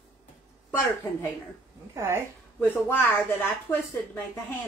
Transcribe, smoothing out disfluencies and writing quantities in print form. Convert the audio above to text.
Butter container. Okay. With a wire that I twisted to make the handle.